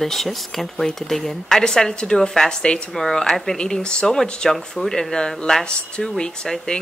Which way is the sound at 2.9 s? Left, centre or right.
Centre.